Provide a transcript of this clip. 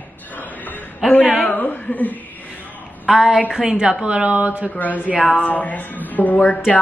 Okay. Uno. I cleaned up a little, took Rosie out, worked out.